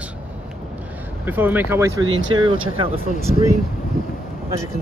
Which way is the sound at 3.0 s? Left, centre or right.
Left.